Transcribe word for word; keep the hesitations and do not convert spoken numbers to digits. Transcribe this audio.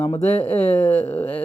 ഒന്നാമത്.